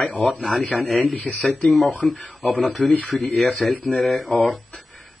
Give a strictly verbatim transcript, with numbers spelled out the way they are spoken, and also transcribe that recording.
Arten eigentlich ein ähnliches Setting machen, aber natürlich für die eher seltenere Art